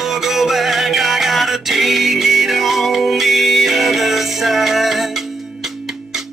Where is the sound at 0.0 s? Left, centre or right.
Centre.